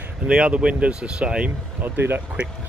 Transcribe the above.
And the other window's the same. I'll do that quick.